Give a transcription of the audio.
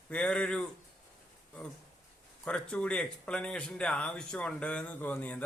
വേറൊരു കുറച്ചുകൂടി എക്സ്പ്ലനേഷന്റെ ആവശ്യമുണ്ട് എന്ന് തോന്നി.